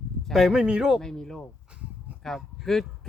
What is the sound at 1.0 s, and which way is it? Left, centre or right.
Speech, centre.